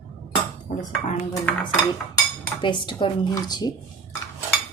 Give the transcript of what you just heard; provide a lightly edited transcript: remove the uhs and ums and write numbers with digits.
थोडंसं पाणी घालून सगळी पेस्ट करून घ्यायची.